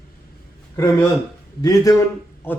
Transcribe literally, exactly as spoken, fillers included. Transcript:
그러면 리듬은.